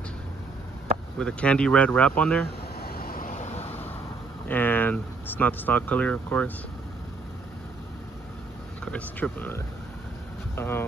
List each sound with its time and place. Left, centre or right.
1.1 s speech: centre
2.8 s vehicle: left
4.5 s speech: centre
8.8 s speech: centre